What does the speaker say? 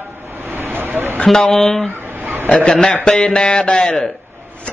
ក្នុងគណៈពេលណាដែល